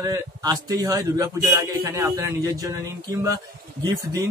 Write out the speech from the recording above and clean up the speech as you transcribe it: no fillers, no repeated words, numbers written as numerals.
আসতেই হয় দুর্গাপুজোর আগে এখানে, আপনারা নিজের জন্য নিন কিংবা গিফট দিন।